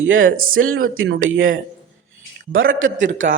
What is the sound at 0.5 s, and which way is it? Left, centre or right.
A man's voice, right.